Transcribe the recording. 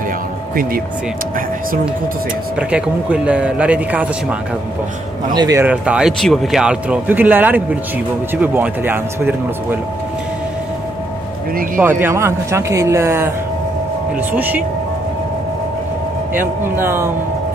Italiano. Quindi sono un controsenso. Perché comunque l'aria di casa ci manca un po'. No, non è vero in realtà, è il cibo più che altro. Più che l'aria è proprio il cibo. Il cibo è buono italiano, non si può dire nulla su quello. Poi abbiamo anche, c'è anche il sushi. È una.